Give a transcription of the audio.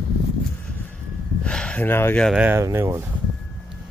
And now I gotta add a new one.